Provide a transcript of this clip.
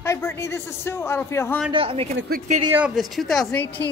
Hi Brittany, this is Sue, Autofield Honda. I'm making a quick video of this 2018